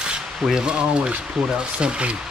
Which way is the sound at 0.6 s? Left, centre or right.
Right.